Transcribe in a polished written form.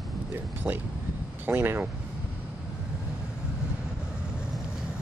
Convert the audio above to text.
There, play. Play now.